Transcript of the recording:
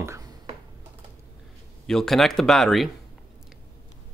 You'll connect the battery.